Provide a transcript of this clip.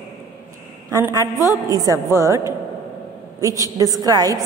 An adverb is a word which describes